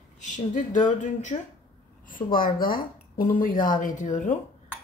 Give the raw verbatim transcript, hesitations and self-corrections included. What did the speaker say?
Şimdi dördüncü su bardağı unumu ilave ediyorum.